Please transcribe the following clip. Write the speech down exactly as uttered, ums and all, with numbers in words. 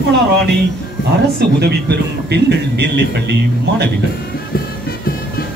ராணி அரசு உதவி பெறும் பெண்கள் மேல்நிலைப்பள்ளி மாணவிகள்.